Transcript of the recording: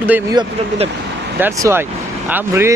To them, you have to talk to them. That's why I'm really.